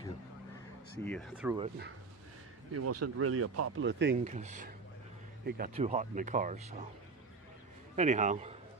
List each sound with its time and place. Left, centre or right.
1.0 s speech: centre
2.7 s speech: right; by 6.7 s centre
7.9 s a man's voice: centre